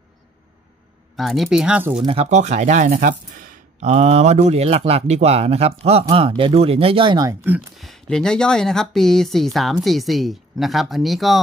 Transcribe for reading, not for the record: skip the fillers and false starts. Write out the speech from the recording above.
นี่ปี 50 นะครับ ก็ขายได้นะครับ มาดูเหรียญหลักๆ ดีกว่านะครับก็เดี๋ยวดูเหรียญย่อยๆหน่อย เหรียญย่อยๆนะครับ ปี 43 44 นะครับ อันนี้ก็